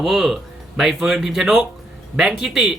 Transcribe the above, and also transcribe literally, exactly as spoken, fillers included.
เวอร์ใบเฟิร์นพิมชนก แบงค์ทิติ